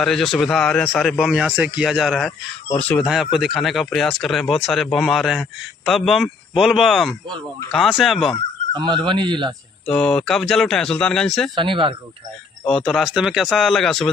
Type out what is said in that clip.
सारे जो सुविधा आ रहे हैं सारे बम यहाँ से किया जा रहा है और सुविधाएं आपको दिखाने का प्रयास कर रहे हैं। बहुत सारे बम आ रहे हैं। तब बम बोल बम, कहाँ से हैं बम? हम मधुबनी जिला से। तो कब जल उठाए सुल्तानगंज से? शनिवार को उठाए थे। और तो रास्ते में कैसा लगा सुविधा?